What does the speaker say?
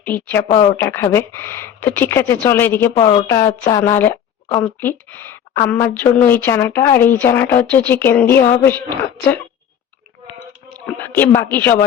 ইচ্ছা পরোটা খাবে। তো ঠিক আছে, চলো এদিকে পরোটা চানা কমপ্লিট। আমার জন্য এই চানাটা, আর এই চানাটা হচ্ছে চিকেন দিয়ে হবে, সেটা হচ্ছে বাকি বাকি সবার।